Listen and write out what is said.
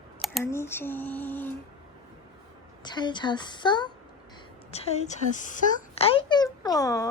연희진, 잘 잤어? 잘 잤어? 아이고 예뻐.